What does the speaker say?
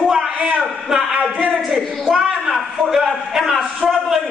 Who I am, my identity. Why am I struggling?